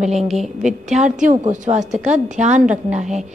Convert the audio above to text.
मिलेंगे। विद्यार्थियों को स्वास्थ्य का ध्यान रखना है।